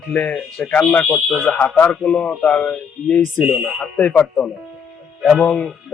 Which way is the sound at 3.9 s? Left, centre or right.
Left.